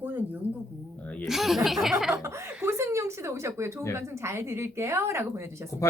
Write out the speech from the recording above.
그거는 연구고. 아, 예. 고승용 씨도 오셨고요. 좋은 예. 방송 잘 들을게요. 라고 보내주셨습니다.